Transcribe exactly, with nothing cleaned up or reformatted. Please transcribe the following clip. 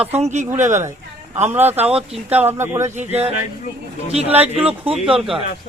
আতঙ্কি ঘুরে বেড়ায়। আমরা তাও চিন্তা ভাবনা করেছি যে স্ট্রিট লাইটগুলো খুব দরকার।